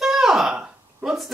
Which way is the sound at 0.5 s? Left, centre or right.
Centre.